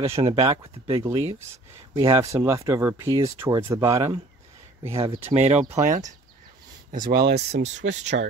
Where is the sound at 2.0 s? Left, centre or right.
Centre.